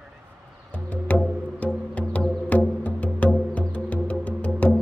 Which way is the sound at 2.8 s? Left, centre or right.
Left.